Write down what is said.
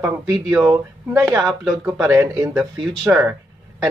Pang video na i-upload ko pa rin in the future. And